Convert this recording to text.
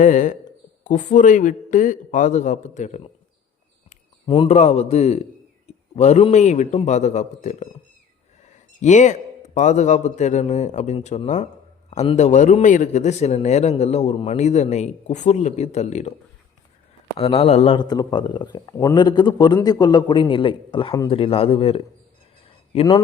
குஃபுரை விட்டு பாதுகாப்பு தேடணும். மூன்றாவது வறுமையை விட்டும் பாதுகாப்பு தேடணும். ஏன் பாதுகாப்பு தேடணும் அப்படின்னு சொன்னால், அந்த வறுமை இருக்குது சில நேரங்களில் ஒரு மனிதனை குஃபுரில் போய் தள்ளிடும். அதனால் அல்லா இடத்துல பாதுகாக்க. ஒன்று இருக்குது பொருந்தி கொள்ளக்கூடிய நிலை, அல்ஹம்துலில்லாஹ், அது வேறு. இன்னொன்று.